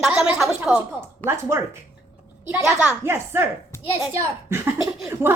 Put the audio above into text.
낮잠을 자고 싶어. Let's work. 일하자. 일하자. Yes, sir. Yes, sir.